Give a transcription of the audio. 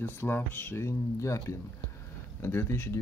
Владислав Шиндяпин.